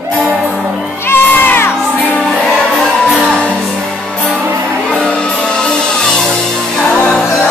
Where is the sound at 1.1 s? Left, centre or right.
Left.